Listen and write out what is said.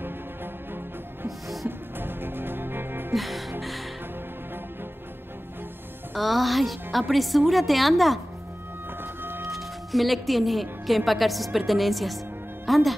Ay, apresúrate, anda. Melek tiene que empacar sus pertenencias. Anda.